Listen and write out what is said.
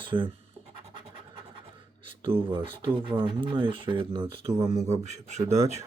Stuwa, stuwa. No jeszcze jedna stuwa mogłaby się przydać.